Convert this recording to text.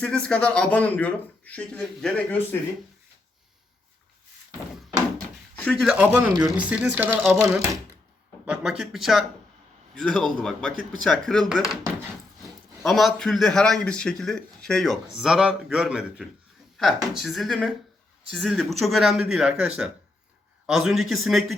İstediğiniz kadar abanın diyorum. Şu şekilde gene göstereyim. Şu şekilde abanın diyorum. İstediğiniz kadar abanın. Bak maket bıçağı güzel oldu bak. Maket bıçağı kırıldı. Ama tülde herhangi bir şekilde şey yok. Zarar görmedi tül. Heh, çizildi mi? Çizildi. Bu çok önemli değil arkadaşlar. Az önceki sineklik.